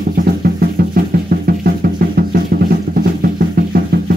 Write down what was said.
(no speech)